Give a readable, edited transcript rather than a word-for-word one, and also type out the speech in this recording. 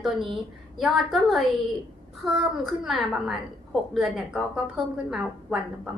ตัวนี้ยอดก็เลยเพิ่มขึ้นมาประมาณ 6 เดือนเนี่ยก็เพิ่มขึ้นมาวันละประ